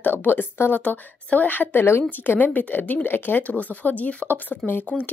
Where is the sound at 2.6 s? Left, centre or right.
Left.